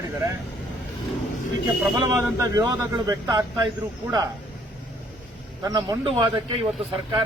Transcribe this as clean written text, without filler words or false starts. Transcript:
ಮಾಡಿದ್ದಾರೆ. ಇದಕ್ಕೆ ಪ್ರಬಲವಾದಂತಹ ವಿರೋಧಗಳು ವ್ಯಕ್ತ ಆಗ್ತಾ ಇದ್ರು ಕೂಡ ತನ್ನ ಮೊಂಡುವಾದಕ್ಕೆ ಇವತ್ತು ಸರ್ಕಾರ.